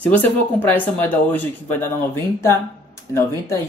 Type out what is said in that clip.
Se você for comprar essa moeda hoje, que vai dar 90